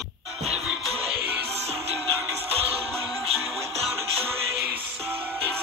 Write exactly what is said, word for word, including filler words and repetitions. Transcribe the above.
Every place, something dark is following you here without a trace. It's